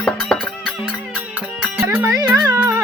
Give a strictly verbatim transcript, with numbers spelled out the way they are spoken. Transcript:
அருமையா.